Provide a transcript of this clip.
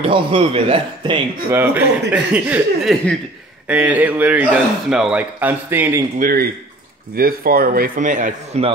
Don't move it. That stinks, bro. Dude. And it literally does smell. Like, I'm standing literally this far away from it and I smell.